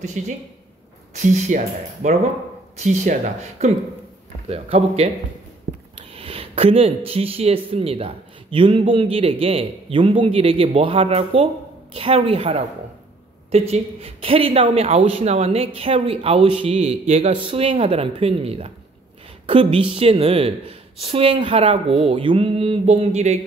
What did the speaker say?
뜻이지? 지시하다야. 뭐라고? 지시하다. 그럼 가볼게. 그는 지시했습니다. 윤봉길에게 뭐 하라고? carry 하라고. 됐지? carry 다음에 아웃이 나왔네. carry out이 얘가 수행하다라는 표현입니다. 그 미션을 수행하라고 윤봉길에게.